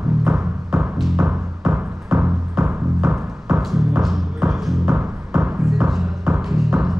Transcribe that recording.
Следующий раз.